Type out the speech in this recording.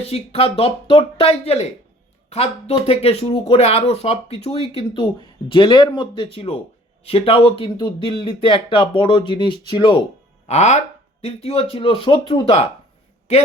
শিক্ষা দপ্তরটাই জেলে, খাদ্য থেকে শুরু করে আরও সব কিছুই কিন্তু জেলের মধ্যে ছিল। সেটাও কিন্তু দিল্লিতে একটা বড় জিনিস ছিল। আর তৃতীয় ছিল শত্রুতা।